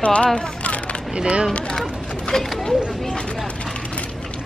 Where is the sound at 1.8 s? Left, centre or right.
Centre.